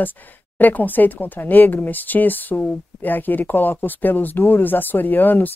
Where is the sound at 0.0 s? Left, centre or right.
Left.